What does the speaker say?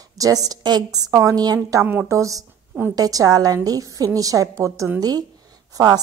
Just eggs, onion, tomatoes ఉంటే చాలండి, finish అయిపోతుంది ఫాస్ట్.